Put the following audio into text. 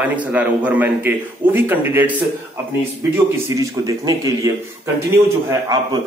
mining सरदार ओवरमैन के, वो भी कैंडिडेट्स अपनी इस वीडियो की सीरीज को देखने के लिए कंटिन्यू जो है आप